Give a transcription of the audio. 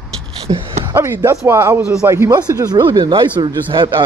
I mean, that's why I was just like, he must have just really been nice or just have,